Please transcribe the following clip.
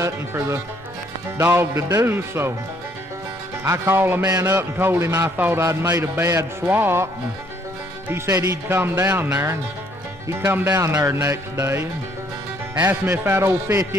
Nothing for the dog to do, so I called the man up and told him I thought I'd made a bad swap, and he said he'd come down there, and he come down there the next day and asked me if that old 50.